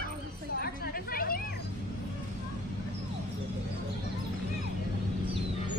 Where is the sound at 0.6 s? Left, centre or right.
Left.